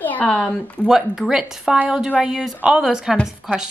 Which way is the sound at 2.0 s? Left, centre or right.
Right.